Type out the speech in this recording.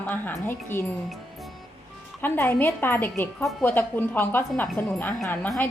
อาหารให้กิน ท่านใดเมตตาเด็กๆ ครอบครัวตระกูลทองก็สนับสนุนอาหารมาให้